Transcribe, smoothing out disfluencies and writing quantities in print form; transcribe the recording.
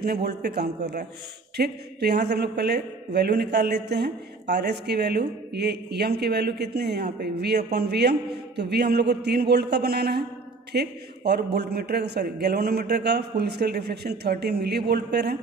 कितने वोल्ट पे काम कर रहा है। ठीक, तो यहाँ से हम लोग पहले वैल्यू निकाल लेते हैं। RS की वैल्यू, ये M की वैल्यू कितनी है यहाँ पे, V upon VM। तो V हम लोग को 3 वोल्ट का बनाना है। ठीक, और वोल्ट मीटर का, सॉरी गैल्वेनोमीटर का full scale reflection 30 milli volt पर है।